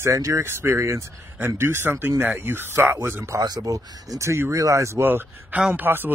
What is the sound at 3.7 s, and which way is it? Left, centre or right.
Speech, right.